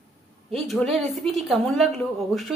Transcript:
এই ঝোলের রেসিপিটি কেমন লাগলো অবশ্যই।